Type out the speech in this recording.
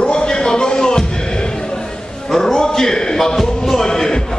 Руки, потом ноги. Руки, потом ноги.